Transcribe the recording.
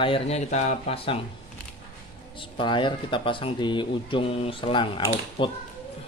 Sprayer kita pasang. Sprayer kita pasang di ujung selang output.